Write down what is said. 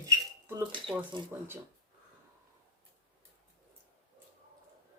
పులుపు కోసం కొంచెం.